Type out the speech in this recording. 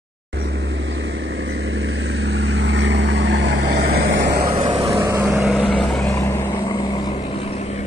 (no speech)